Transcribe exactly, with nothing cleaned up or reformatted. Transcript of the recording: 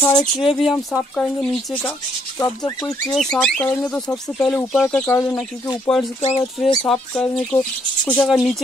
सारे ट्रे भी हम साफ करेंगे नीचे का। तो अब जब कोई ट्रे साफ करेंगे तो सबसे पहले ऊपर का कर लेना, क्योंकि ऊपर का अगर ट्रे साफ करने को कुछ अगर नीचे।